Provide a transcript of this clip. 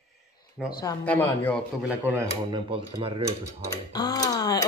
No Sammuu. Tämän joutuu vielä konehuoneen puolelta tämän ryypyhalli. Aa,